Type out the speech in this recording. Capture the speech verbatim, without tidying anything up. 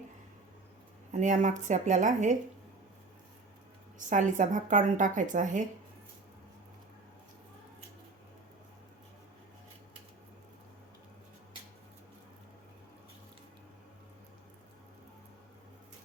आणि या मागचे आपल्याला हे सालीचा भाग काढून टाकायचा आहे.